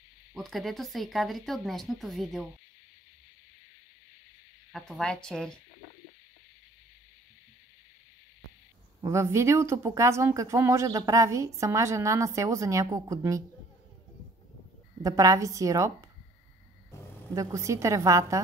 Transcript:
Откъдето са и кадрите от днешното видео. А това е Чери. Във видеото показвам какво може да прави сама жена на село за няколко дни. Да прави сироп, да коси тревата,